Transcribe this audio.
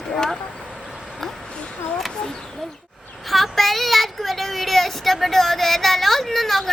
അപ്പൊ എല്ലാവർക്കും എന്റെ വീഡിയോ ഇഷ്ടപ്പെട്ടു. അത് ഏതായാലും ഒന്ന് നോക്കണം.